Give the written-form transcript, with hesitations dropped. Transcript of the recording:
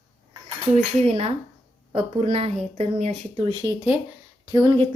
तुळशीविना अपूर्ण आहे. तर मी अशी तुळशी इथे ठेवून घेतली.